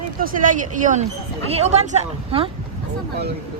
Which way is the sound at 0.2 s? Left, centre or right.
Right.